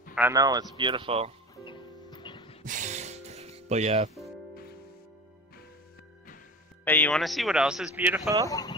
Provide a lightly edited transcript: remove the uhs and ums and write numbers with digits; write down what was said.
I know, it's beautiful. But yeah. Hey, you want to see what else is beautiful?